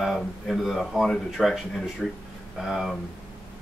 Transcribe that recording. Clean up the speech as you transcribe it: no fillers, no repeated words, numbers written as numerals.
Into the haunted attraction industry.